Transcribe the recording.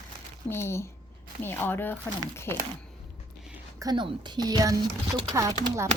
มีออเดอร์ขนมเข่ง ขนมเทียน ลูกค้าเพิ่งรับ